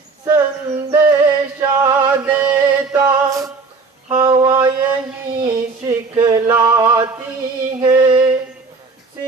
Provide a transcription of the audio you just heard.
संदेशा देता, हवा यही सिखलाती है।